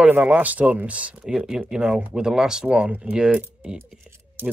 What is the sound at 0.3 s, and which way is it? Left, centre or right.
Speech, right.